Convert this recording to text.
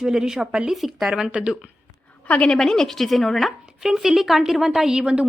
Jewellery ಶಾಪಲ್ಲಿ ಸಿಗ್ತಾ ಇರುವಂಥದ್ದು. ಹಾಗೆಯೇ ಬನ್ನಿ, ನೆಕ್ಸ್ಟ್ ಡಿಸೈನ್ ನೋಡೋಣ. ಫ್ರೆಂಡ್ಸ್, ಇಲ್ಲಿ ಕಾಣ್ತಿರುವಂತಹ ಈ ಒಂದು